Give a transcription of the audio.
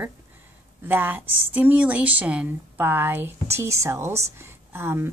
That stimulation by T cells